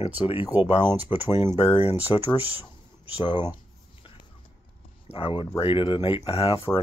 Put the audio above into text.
It's an equal balance between berry and citrus, so I would rate it an 8.5 or a